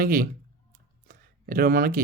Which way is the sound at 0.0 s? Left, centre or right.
Right.